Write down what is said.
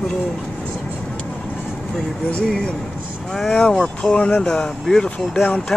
Little pretty busy, and well, we're pulling into beautiful downtown.